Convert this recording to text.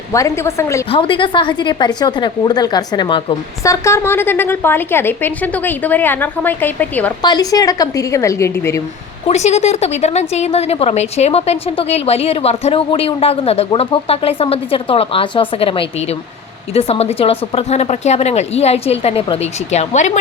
വരും ദിവസങ്ങളിൽ ഭൗതിക സാഹചര്യ പരിശോധന കൂടുതൽ കർശനമാക്കും. സർക്കാർ മാനദണ്ഡങ്ങൾ പാലിക്കാതെ പെൻഷൻ തുക ഇതുവരെ അനർഹമായി കൈപ്പറ്റിയവർ പലിശയടക്കം തിരികെ നൽകേണ്ടി വരും. കുടിശ്ശിക തീർത്ത് വിതരണം ചെയ്യുന്നതിന് പുറമെ ക്ഷേമ പെൻഷൻ തുകയിൽ വലിയൊരു വർധനവ് കൂടി ഉണ്ടാകുന്നത് ഗുണഭോക്താക്കളെ സംബന്ധിച്ചിടത്തോളം ആശ്വാസകരമായി തീരും. ഇത് സംബന്ധിച്ചുള്ള സുപ്രധാന പ്രഖ്യാപനങ്ങൾ ഈ ആഴ്ചയിൽ തന്നെ പ്രതീക്ഷിക്കാം. വരും.